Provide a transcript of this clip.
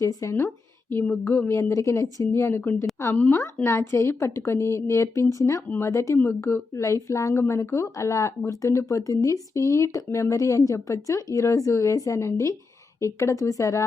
చేశాను. ఈ ముగ్గు మీ అందరికీ నచ్చింది అనుకుంటున్నాను. అమ్మ నా చేయి పట్టుకొని నేర్పించిన మొదటి ముగ్గు లైఫ్ లాంగ్ మనకు అలా గుర్తుండిపోతుంది. స్వీట్ మెమరీ అని చెప్పొచ్చు. ఈరోజు వేశానండి. ఇక్కడ చూసారా?